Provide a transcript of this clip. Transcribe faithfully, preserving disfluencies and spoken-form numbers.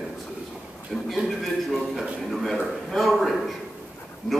An individual company, no matter how rich, no